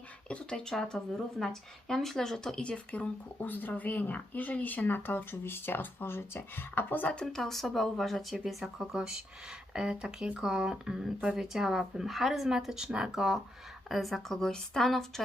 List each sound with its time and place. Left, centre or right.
0.3 s speech: centre; by 7.1 s left
7.1 s speech: centre
7.4 s speech: centre